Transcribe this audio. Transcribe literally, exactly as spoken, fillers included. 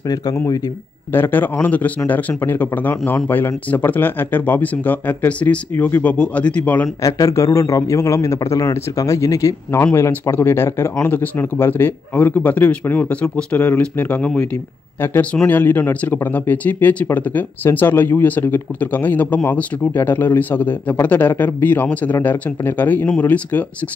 பண்ணியிருக்காங்க movie team. Director Anand Krishnan direction பண்ணியிருக்க படம் தான் நான் வயலன்ஸ். இந்த படத்தில் actor Bobby Simha, actor Sirish, Yogi Babu, Aditi Balan, actor Garudan Ram இவங்கெல்லாம் இந்த படத்தில் நடிச்சிருக்காங்க. இன்னைக்கு நான் வயலன்ஸ் படத்துடைய டைரக்டர் ஆனந்த கிருஷ்ணனுக்கு பர்த்டே. அவருக்கு பர்த்டே விஷ் பண்ணி ஒரு ஸ்பெஷல் போஸ்டரை ரிலீஸ் பண்ணியிருக்காங்க movie team. Actor Sunanya leader நடிச்சிருக்க படம் தான் பேச்சு. பேச்சு படத்துக்கு சென்சார்ல யூஎஸ் சர்டிஃபிகேட் கொடுத்துருக்காங்க. இந்த படம் ஆகஸ்ட் டூ தியேட்டர்ல ரிலீஸ் ஆகுது. இந்த படத்தை director B Ramachandran direction பண்ணியிருக்காரு. இன்னும் ரிலீஸ்க்கு சிக்ஸ்.